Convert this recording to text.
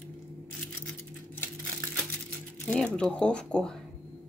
И в духовку.